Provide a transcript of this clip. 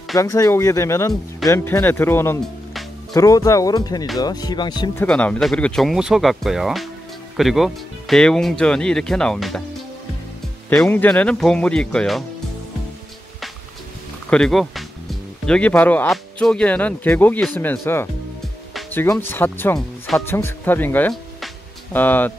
시방사에 오게 되면은 왼편에 들어오자 오른편이죠. 시방 쉼터가 나옵니다. 그리고 종무소 같고요. 그리고 대웅전이 이렇게 나옵니다. 대웅전에는 보물이 있고요. 그리고 여기 바로 앞쪽에는 계곡이 있으면서 지금 4층 석탑인가요?